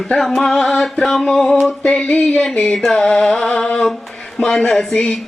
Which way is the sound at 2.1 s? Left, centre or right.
Left.